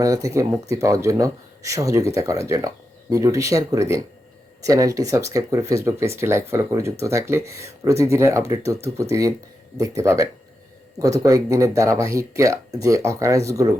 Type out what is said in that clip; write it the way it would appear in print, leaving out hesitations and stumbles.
থেকে মুক্তি পাওয়ার জন্য সহযোগিতা করার জন্য। ভিডিওটি শেয়ার করে দিন, চ্যানেলটি সাবস্ক্রাইব করে ফেসবুক পেজটি লাইক ফলো করে যুক্ত থাকলে প্রতিদিনের আপডেট তথ্য প্রতিদিন দেখতে পাবেন। গত কয়েকদিনের ধারাবাহিক যে অকারেন্সগুলো